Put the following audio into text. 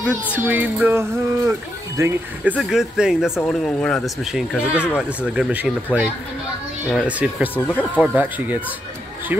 Between the hook. Dang it. It's a good thing that's the only one we're on this machine because it doesn't look like this is a good machine to play. All right, let's see if Crystal, look how far back she gets. She